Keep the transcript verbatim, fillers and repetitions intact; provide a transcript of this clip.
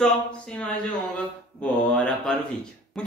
Pessoal, sem mais delongas, bora para o vídeo. Muito